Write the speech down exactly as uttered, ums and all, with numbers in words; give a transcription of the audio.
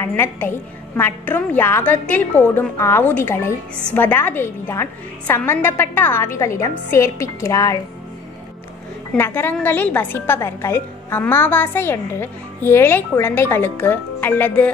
அன்னத்தை மற்றும் யாகத்தில் போடும் ஆவுதிகளை ஸ்வதா தேவிதான் சம்பந்தப்பட்ட ஆவிகளிடம் சேர்ப்பிக்கிறாள். நகரங்களில் வசிப்பவர்கள் அமாவாசையன்று ஏழை குழந்தைகளுக்கு அல்லது.